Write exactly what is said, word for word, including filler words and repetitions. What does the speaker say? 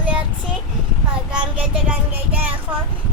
যাচ্ছি গান গাইতে গান গাইতে এখন।